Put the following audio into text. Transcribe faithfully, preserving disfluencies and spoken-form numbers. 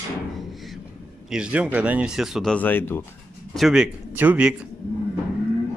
И ждем, когда они все сюда зайдут. Тюбик, Тюбик.